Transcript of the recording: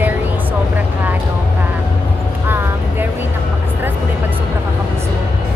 Very sobra ka, ano, ka, very maka-stress po din pag sobra ka kabusog.